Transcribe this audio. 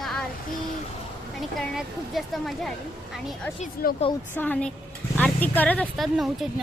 आरती आणि करण्यात खूप जास्त मजा आली आणि अशीच लोक उत्साहाने आरती करत असतात 9चे.